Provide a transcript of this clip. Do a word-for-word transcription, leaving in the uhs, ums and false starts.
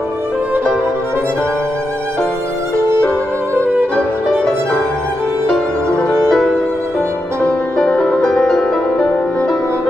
(no speech)